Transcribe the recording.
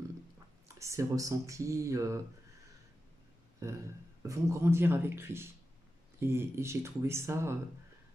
Ses ressentis vont grandir avec lui. Et j'ai trouvé ça.